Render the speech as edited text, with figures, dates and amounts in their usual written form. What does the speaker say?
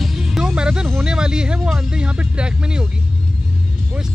जो मैराथन होने वाली है वो अंदर यहाँ पे ट्रैक में नहीं होगी, वो।